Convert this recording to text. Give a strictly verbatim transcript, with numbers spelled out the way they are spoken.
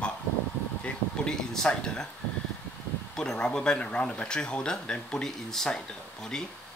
Okay, put it inside the, put a rubber band around the battery holder, then put it inside the body.